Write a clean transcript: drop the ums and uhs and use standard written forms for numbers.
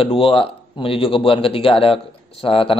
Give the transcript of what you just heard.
Kedua menuju ke bulan ketiga ada tanda.